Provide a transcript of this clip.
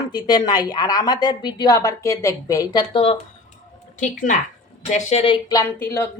শান্তিতে নাই, আর আমাদের ভিডিও আবার কে দেখবে? এটা তো ঠিক না। দেশের এই ক্লান্তি লগ্নে।